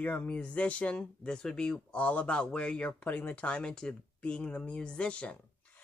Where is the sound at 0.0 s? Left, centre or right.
Centre.